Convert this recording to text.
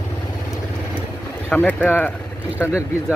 সামনে একটা খ্রিস্টানদের গির্জা।